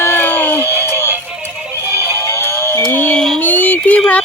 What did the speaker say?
ว มีพี่แรป